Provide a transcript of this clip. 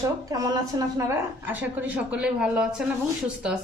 কেমন আছেন আপনারা? আশা করি সকলে ভালো আছেন এবং সুস্থ আছেন।